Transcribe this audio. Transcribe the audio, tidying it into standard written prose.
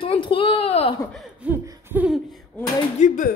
33. On a eu du bœuf.